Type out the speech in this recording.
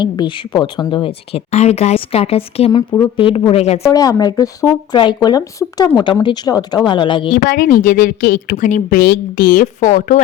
বেশি পছন্দ হয়েছে খেতে। আর গাইস, স্টার্টার্স খেয়ে আমার পুরো পেট ভরে গেছে। পরে আমরা একটু স্যুপ ট্রাই করলাম, স্যুপটা মোটামুটি ছিল, অতটাও ভালো লাগে। এবারে নিজেদেরকে একটুখানি ব্রেক দিয়ে ফটো।